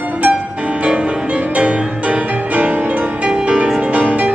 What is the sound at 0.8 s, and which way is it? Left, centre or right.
Music, right.